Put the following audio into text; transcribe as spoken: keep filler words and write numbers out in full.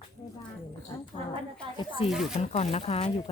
นี่นะคะก็ เอฟ ซี อยู่กันก่อนนะคะอยู่